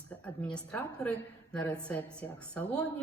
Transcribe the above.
Адміністратори на рецепціях салонів.